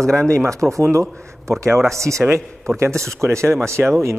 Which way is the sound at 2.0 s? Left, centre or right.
Right.